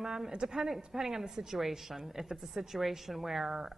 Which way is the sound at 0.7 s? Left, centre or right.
Centre.